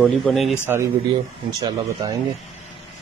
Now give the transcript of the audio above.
बनेगी सारी वीडियो इंशाल्लाह बताएंगे।